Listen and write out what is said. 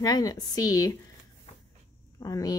I didn't see on the